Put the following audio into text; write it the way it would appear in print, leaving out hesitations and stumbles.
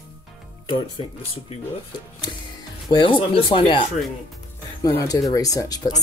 don't think this would be worth it. Well, we'll find out when I do the research. But